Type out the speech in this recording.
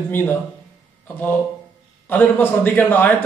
മീന്നാ. അപ്പോൾ അതിടുമ്പോൾ ശ്രദ്ധിക്കേണ്ട ആദ്യത്തെ